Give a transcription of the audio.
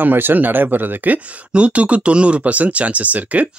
நடைபெறதுக்கு 100க்கு 90% சான்சஸ் இருக்குது.